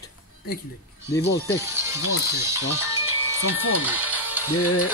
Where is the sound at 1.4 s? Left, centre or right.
Centre.